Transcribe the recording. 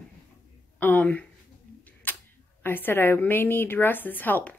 I said I may need Russ's help.